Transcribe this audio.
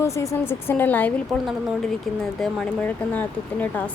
Season 6-ന്റെ ലൈവിൽ ഇപ്പോൾ നടന്നുകൊണ്ടിരിക്കുന്നത് മണിമുഴക്കം നടത്തത്തിന്റെ ടാസ്ക്.